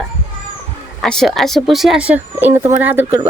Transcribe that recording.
আসো আসো পুষি আসো, এনে তোমার আদর করবো।